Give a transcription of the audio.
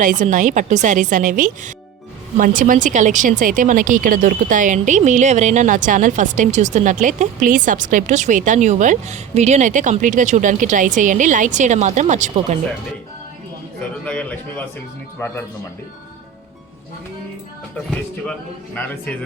Price ఉన్నాయి పట్టు శారీస్ అనేవి. మంచి మంచి కలెక్షన్స్ అయితే మనకి ఇక్కడ దొరుకుతాయండి. మీలో ఎవరైనా నా channel first time చూస్తున్నట్లయితే please subscribe to Shweta New World. వీడియోని అయితే కంప్లీట్గా చూడడానికి ట్రై చేయండి. లైక్ చేయడం మాత్రం మర్చిపోకండి. అండి, సరూర్ నగర్ లక్ష్మీ సిల్క్స్ నుంచి మాట్లాడుతున్నామండి. అంటే festival, marriage season.